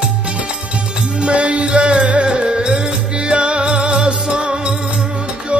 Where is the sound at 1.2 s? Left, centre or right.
Right.